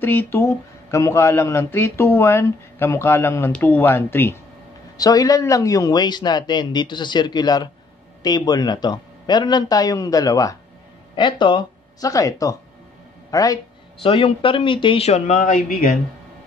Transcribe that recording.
3, 2, kamukha lang ng 3, 2, 1, kamukha lang ng 2, 1, 3. So, ilan lang yung ways natin dito sa circular table na to? Meron lang tayong dalawa. Ito, saka ito. Alright? So, yung permutation, mga kaibigan,